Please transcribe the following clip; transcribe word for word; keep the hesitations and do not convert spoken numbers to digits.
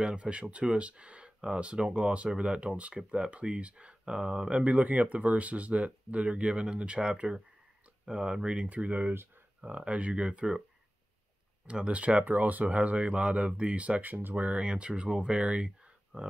Beneficial to us. Uh, so don't gloss over that. Don't skip that, please. Um, and be looking up the verses that, that are given in the chapter uh, and reading through those uh, as you go through. Now, this chapter also has a lot of the sections where answers will vary. Uh,